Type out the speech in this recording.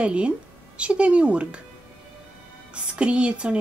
Elin și demiurg. Scrieți un